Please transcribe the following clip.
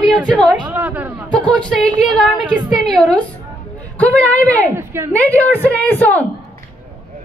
Fiyatı var. Bu koç da 50'ye vermek istemiyoruz. Kubilay Bey, ne diyorsun en son?